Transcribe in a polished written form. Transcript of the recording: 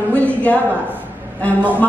Weligaaba ma.